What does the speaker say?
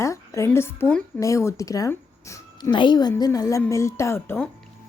2 spoon நெய் ஊற்றிக்கிறேன். நெய் வந்து நல்லா மெல்ட் ஆகட்டும்.